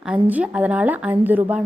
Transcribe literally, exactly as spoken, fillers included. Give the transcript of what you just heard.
அஞ்சு. அதனால் ஐந்து ரூபாய்.